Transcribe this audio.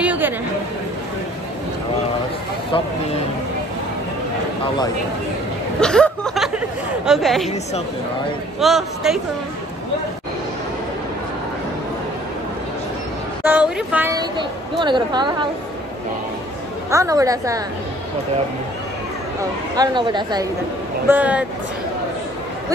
Are you getting? Something I like. Okay. Getting something, all right? Well, stay tuned. So we didn't find anything. You want to go to Powerhouse? I don't know where that's at. Fourth Avenue. Oh, I don't know where that's at either. But we